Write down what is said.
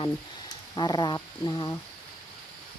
รับนะคะ